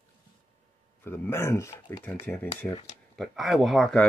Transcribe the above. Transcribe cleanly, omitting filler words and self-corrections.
For the men's Big Ten Championship. But Iowa Hawkeyes.